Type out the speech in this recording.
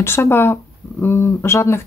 Trzeba żadnych